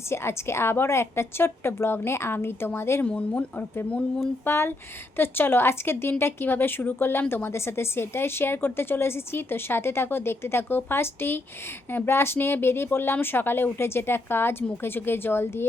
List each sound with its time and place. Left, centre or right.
0.1 s a woman's voice: left
3.1 s speech: left
4.4 s a woman's voice: left